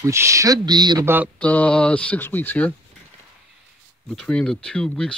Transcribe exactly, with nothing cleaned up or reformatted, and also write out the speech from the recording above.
which should be in about uh, six weeks here. Between the two weeks.